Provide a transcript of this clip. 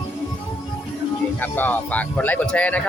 นี่ครับก็ฝากกดไลค์กดแชร์นะครับ